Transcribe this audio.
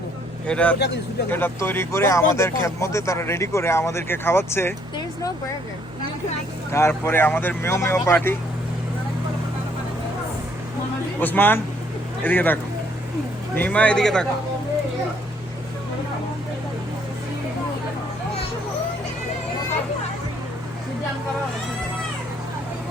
এটা এটা তৈরি করে আমাদের খেদমতে তারা রেডি করে আমাদেরকে খাওয়াচ্ছে। There's no burger. তারপরে আমাদের মেও মেও পার্টি। ওসমান, এদিকে দেখো। নিমা, এদিকে দেখো।